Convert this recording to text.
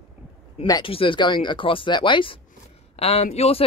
Mattresses going across that ways. You also